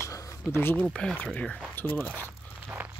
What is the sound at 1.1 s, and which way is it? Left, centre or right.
Speech, left.